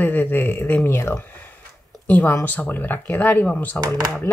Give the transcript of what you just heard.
De miedo. Y vamos a volver a quedar y vamos a volver a hablar.